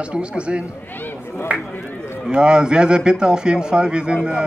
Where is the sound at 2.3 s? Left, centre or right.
Centre.